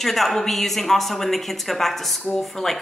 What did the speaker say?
That we'll be using also when the kids go back to school for like